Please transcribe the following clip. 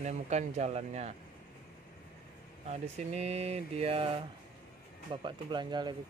Menemukan jalannya. Nah, di sini dia bapak itu belanja lebih.